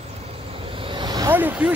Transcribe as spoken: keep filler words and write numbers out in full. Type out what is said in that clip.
Olha o fio.